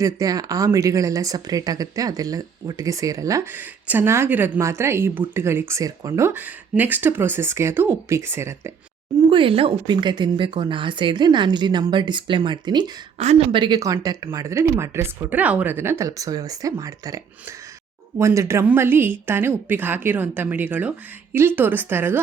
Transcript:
ಇರುತ್ತೆ. ಆ ಮಿಡಿಗಳೆಲ್ಲ ಸಪ್ರೇಟ್ ಆಗುತ್ತೆ, ಅದೆಲ್ಲ ಒಟ್ಟಿಗೆ ಸೇರಲ್ಲ. ಚೆನ್ನಾಗಿರೋದು ಮಾತ್ರ ಈ ಬುಟ್ಟಿಗಳಿಗೆ ಸೇರಿಕೊಂಡು ನೆಕ್ಸ್ಟ್ ಪ್ರೋಸೆಸ್ಗೆ ಅದು ಉಪ್ಪಿಗೆ ಸೇರುತ್ತೆ. ನಿಮಗೂ ಎಲ್ಲ ಉಪ್ಪಿನಕಾಯಿ ತಿನ್ನಬೇಕು ಅನ್ನೋ ಆಸೆ ಇದ್ದರೆ ನಾನಿಲ್ಲಿ ನಂಬರ್ ಡಿಸ್ಪ್ಲೇ ಮಾಡ್ತೀನಿ. ಆ ನಂಬರಿಗೆ ಕಾಂಟ್ಯಾಕ್ಟ್ ಮಾಡಿದ್ರೆ, ನಿಮ್ಮ ಅಡ್ರೆಸ್ ಕೊಟ್ಟರೆ ಅವ್ರು ಅದನ್ನು ತಲುಪಿಸೋ ವ್ಯವಸ್ಥೆ ಮಾಡ್ತಾರೆ. ಒಂದು ಡ್ರಮ್ಮಲ್ಲಿ ಈಗ ತಾನೇ ಉಪ್ಪಿಗೆ ಹಾಕಿರೋವಂಥ ಮಿಡಿಗಳು ಇಲ್ಲಿ ತೋರಿಸ್ತಾ ಇರೋದು.